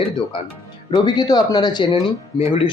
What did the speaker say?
দোকান। রবিকে তো আপনারা চেনেনই, মেহুলির।